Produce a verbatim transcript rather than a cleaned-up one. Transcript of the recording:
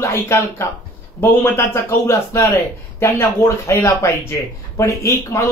ऐकाल का? बहुमताचा कौल असणार आहे, त्यांना गोड खायला पाहिजे. पण एक माणूस.